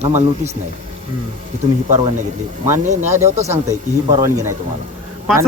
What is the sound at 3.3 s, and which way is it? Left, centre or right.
Speech, right.